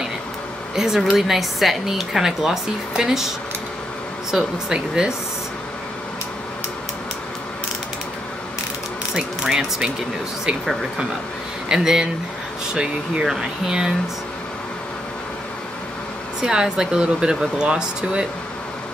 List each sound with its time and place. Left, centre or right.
0.7 s speech: centre
4.7 s speech: right
9.1 s speech: centre
11.7 s speech: centre
12.7 s speech: right
16.3 s speech: centre